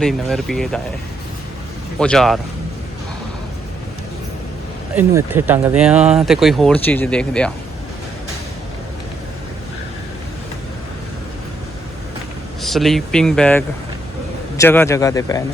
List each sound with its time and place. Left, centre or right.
0.0 s speech: centre
2.0 s speech: centre
4.9 s speech: centre
12.6 s a man's voice: centre